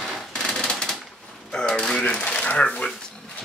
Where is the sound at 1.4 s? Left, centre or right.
Centre.